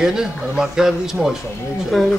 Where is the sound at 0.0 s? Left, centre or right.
Centre.